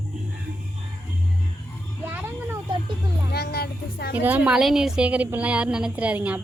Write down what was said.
இறங்கணும் தொட்டிக்குள்ள. நாங்க அடுத்து இதெல்லாம் மழை நீர் சேகரிப்புலாம் யாரும் நினச்சிடாதீங்க.